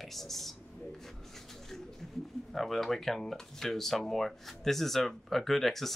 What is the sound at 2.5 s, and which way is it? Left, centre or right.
Speech, centre.